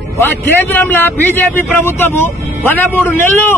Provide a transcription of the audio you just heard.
కేంద్రంలో బీజేపీ ప్రభుత్వము 13 నెలలు.